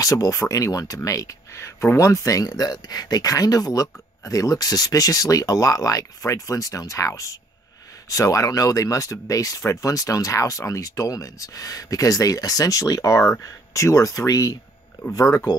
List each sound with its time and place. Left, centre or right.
0.0 s speech: left